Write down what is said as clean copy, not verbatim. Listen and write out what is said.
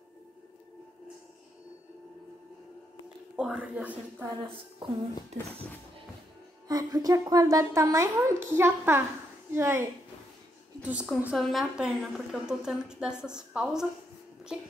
Hora de acertar as contas. É porque a qualidade tá mais ruim que já tá. Já é. Descansando minha perna, porque eu tô tendo que dar essas pausas. Porque